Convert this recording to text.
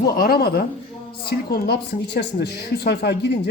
Bunu aramadan Silicon Labs'ın içerisinde şu sayfaya girince.